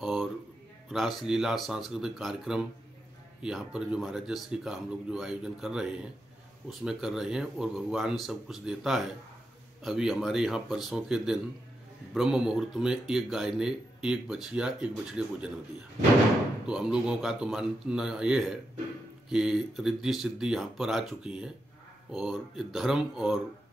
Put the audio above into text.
और रासलीला सांस्कृतिक कार्यक्रम यहाँ पर जो महाराज श्री का हम लोग जो आयोजन कर रहे हैं उसमें कर रहे हैं। और भगवान सब कुछ देता है। अभी हमारे यहाँ परसों के दिन ब्रह्म मुहूर्त में एक गाय ने एक बछिया एक बछड़े को जन्म दिया। तो हम लोगों का तो मानना ये है कि रिद्धि सिद्धि यहाँ पर आ चुकी हैं और धर्म और।